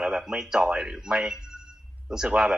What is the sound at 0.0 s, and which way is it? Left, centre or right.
Speech, centre.